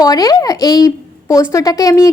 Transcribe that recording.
পরে এই পোস্তটাকে আমি